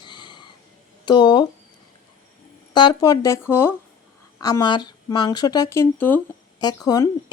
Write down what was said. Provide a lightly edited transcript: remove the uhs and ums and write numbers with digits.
তো তারপর দেখো আমার মাংসটা কিন্তু এখন।